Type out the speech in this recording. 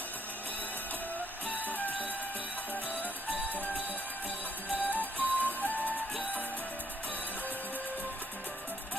(no speech)